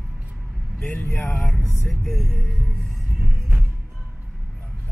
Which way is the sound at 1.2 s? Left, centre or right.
Centre.